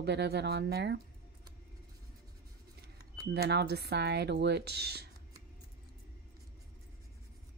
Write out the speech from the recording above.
Bit of it on there. And then I'll decide which.